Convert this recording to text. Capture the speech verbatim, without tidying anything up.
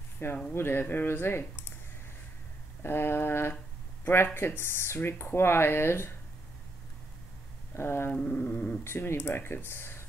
Yeah, would have errors, eh? Uh, brackets required. Um, too many brackets.